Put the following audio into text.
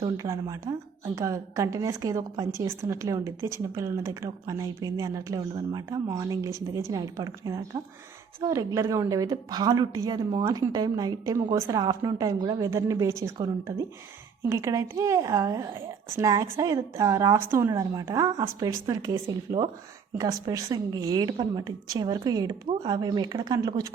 ఉంటాడు అనమాట. ఇంకా కంటిన్యూస్గా ఏదో ఒక పని చేస్తున్నట్లే ఉండిద్ది. చిన్నపిల్లల దగ్గర ఒక పని అయిపోయింది అన్నట్లే ఉండదు అనమాట. మార్నింగ్ లేచిన దగ్గర నుంచి నైట్ పడుకునేదాకా. సో రెగ్యులర్గా ఉండేవైతే పాలు, టీ, అది morning time, night time, ఒక్కోసారి ఆఫ్టర్నూన్ టైం కూడా వెదర్ని బేస్ చేసుకొని ఉంటుంది. ఇంక ఇక్కడైతే స్నాక్స్ ఏదో రాస్తూ ఉన్నాడు అనమాట. ఆ స్పెట్స్ దొరికే సెల్ఫ్లో. ఇంకా స్పెట్స్ ఇంక ఏడుపు అనమాట, ఇచ్చే వరకు ఏడుపు. అవేమో ఎక్కడ కంట్లో గుచ్చుకుంటాయో.